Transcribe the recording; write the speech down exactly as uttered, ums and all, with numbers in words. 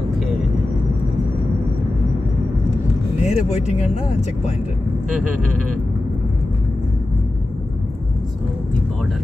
Okay. நேரே போயிட்டீங்கன்னா check point. So the border.